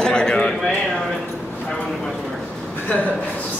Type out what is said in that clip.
Oh my god. Way, and I wouldn't have much worse.